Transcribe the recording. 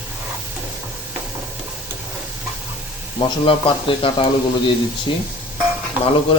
মশলার পাত্রে কাটা আলুগুলো দিয়ে দিচ্ছি। ভালো করে।